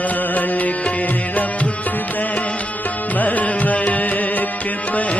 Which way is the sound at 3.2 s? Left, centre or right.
Left.